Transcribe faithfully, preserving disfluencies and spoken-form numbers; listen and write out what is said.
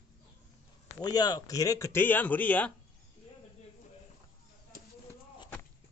Oh ya, gire gede ya mburi ya.